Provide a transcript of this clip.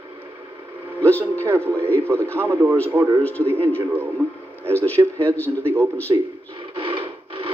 Listen carefully for the Commodore's orders to the engine room as the ship heads into the open seas.